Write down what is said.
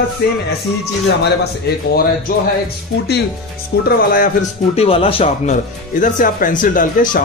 Same ऐसी ही चीज हमारे पास एक और है जो है एक स्कूटर वाला या फिर स्कूटी वाला शार्पनर। इधर से आप पेंसिल डाल के।